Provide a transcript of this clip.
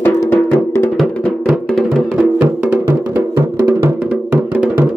(no speech)